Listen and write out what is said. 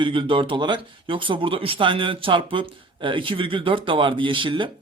4 olarak. Yoksa burada 3 tane çarpı 2,4 de vardı yeşilli.